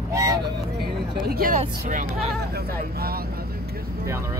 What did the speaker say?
We get us Around the way. Down the road.